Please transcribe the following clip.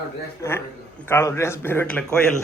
હે? કાળો ડ્રેસ પહેર્યો એટલે કોયલ.